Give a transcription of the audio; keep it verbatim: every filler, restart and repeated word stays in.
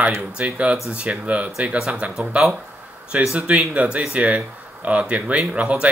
它有这个之前的这个上涨通道，所以是对应的这些呃点位，然后再。